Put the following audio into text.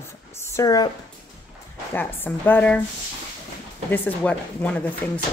Syrup, got some butter. This is what one of the things that